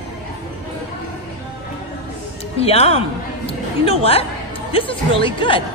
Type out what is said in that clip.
Yum. You know what? This is really good.